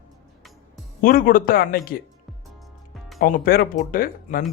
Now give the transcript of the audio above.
உரு கொடுத்த அன்னைக்கு அவங்க பேரை போட்டு நன்றி.